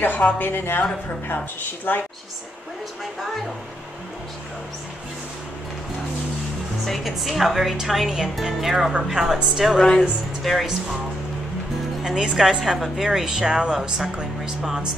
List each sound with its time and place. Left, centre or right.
0.4 s speech: left
1.9 s a woman's voice: left
6.9 s a woman's voice: centre
9.9 s a woman's voice: centre
12.0 s speech: centre